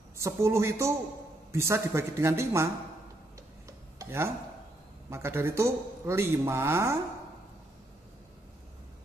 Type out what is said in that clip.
10 itu bisa dibagi dengan 5. Ya. Maka dari itu 5.